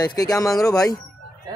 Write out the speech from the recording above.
इसके क्या मांग रहे हो भाई?